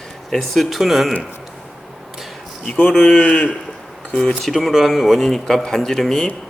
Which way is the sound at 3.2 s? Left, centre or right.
Left.